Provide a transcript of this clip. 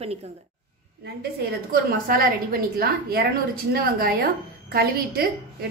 பண்ணிக்கோங்க. நண்டு செய்கிறதுக்கு ஒரு மசாலா ரெடி பண்ணிக்கலாம். 200 சின்ன வெங்காயம் கழுவிட்டு.